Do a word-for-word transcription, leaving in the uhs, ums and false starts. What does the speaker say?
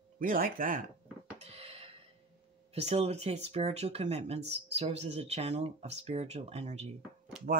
We like that. Facilitates spiritual commitments, serves as a channel of spiritual energy. Wow.